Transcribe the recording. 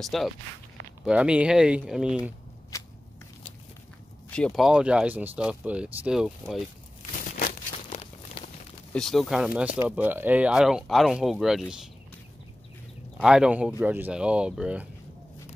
Up. But I mean, hey, I mean, she apologized and stuff, but still, like, it's still kind of messed up. But hey, I don't hold grudges. I don't hold grudges at all, bruh.